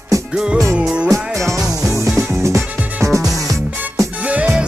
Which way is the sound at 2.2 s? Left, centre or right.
Right.